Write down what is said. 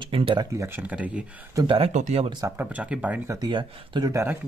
Indirectly action करेगी। जो direct होती है वो रिसेप्टर पर जाके बाइंड करती है। तो जो डायरेक्ट